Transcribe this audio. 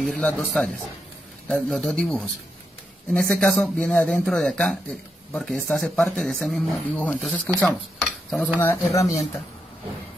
Las dos tallas, los dos dibujos. En este caso viene adentro de acá, porque esta hace parte de ese mismo dibujo. Entonces, ¿qué usamos? Usamos una herramienta.